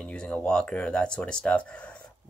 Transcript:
using a walker, that sort of stuff.